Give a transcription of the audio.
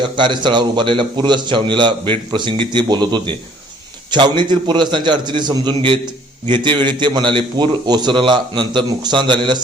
कार्यस्थळावर उभारलेल्या पूरग्रस्त छावणीला भेट प्रसंगी ते बोलत होते. छावणीतील पूरग्रस्तांच्या अडचणी समजून घेतेवेळी ते म्हणाले, पूर ओसरला नंतर नुकसान झालेल्या.